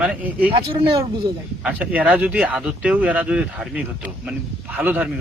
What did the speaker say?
মানে এই আচরণে ওর বোঝা যায়। আচ্ছা, এরা যদি আদতেও এরা যদি ধার্মিক হতো, মানে ভালো ধার্মিক।